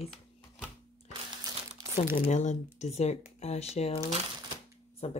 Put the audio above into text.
Some vanilla dessert shells, some.